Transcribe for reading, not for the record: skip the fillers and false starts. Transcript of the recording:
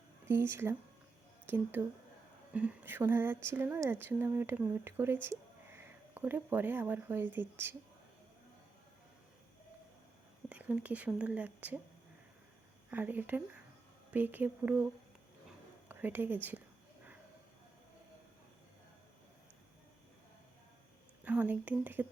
দিয়েছিলাম, কিন্তু শোনা যাচ্ছিল না, যার জন্য আমি ওটা মিউট করেছি, করে পরে আবার ভয়েস দিচ্ছি। দেখুন কি সুন্দর লাগছে। আর এটা না পেকে পুরো ফেটে গেছিলো। অনেক দিন থেকে।